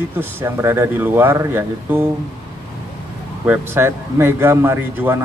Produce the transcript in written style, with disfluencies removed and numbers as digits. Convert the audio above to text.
Situs yang berada di luar, yaitu website Mega Marijuana.